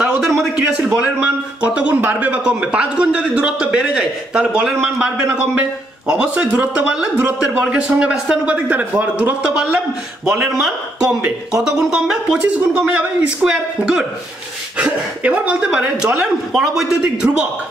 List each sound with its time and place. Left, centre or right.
0.0 s a sound: centre
0.6 s speech: centre
10.3 s a man's voice: centre